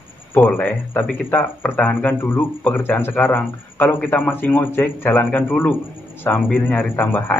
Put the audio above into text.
Boleh, tapi kita pertahankan dulu pekerjaan sekarang. Kalau kita masih ngojek, jalankan dulu sambil nyari tambahan.